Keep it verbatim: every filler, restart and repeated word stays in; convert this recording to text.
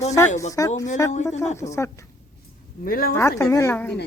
Shirt shirt shirt બતાવો તો shirt. મેલા. હા, તો મેલા.